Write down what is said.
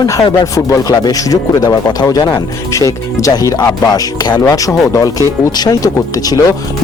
Harbour football ক্লাবে সুযোগ করে দেওয়ার কথাও জানান শেখ জাহির আব্বাস। খেলোয়াড় সহ দলকে উৎসাহিত করতে ছিল।